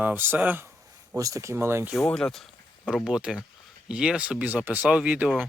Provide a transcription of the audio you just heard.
Все. Ось такий маленький огляд роботи є, собі записав відео.